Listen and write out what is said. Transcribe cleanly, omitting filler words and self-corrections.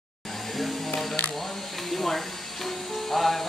There's more than one thing Two more. I've